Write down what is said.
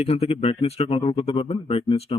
এখান থেকে ব্রাইটনেসটা কন্ট্রোল করতে পারবেন। ব্রাইটনেসটা।